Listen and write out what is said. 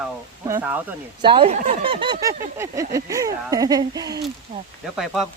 สาวตัวนี้ สาว สาว เดี๋ยวไปพร้อม